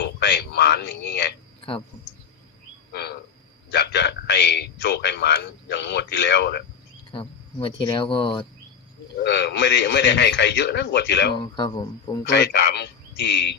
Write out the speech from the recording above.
คให้หมานอย่างนี้ไง ครับผม อยากจะให้โชคให้หมานอย่างงวดที่แล้วแหละ ครับงวดที่แล้วก็ เออไม่ได้ให้ใครเยอะนะงวดที่แล้ว อ๋อครับผม ผมก็ ใครถามที่